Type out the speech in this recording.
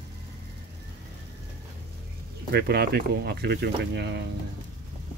Try po natin kung accurate yung kanyang.